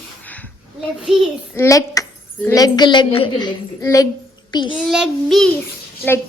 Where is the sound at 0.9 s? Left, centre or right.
Centre.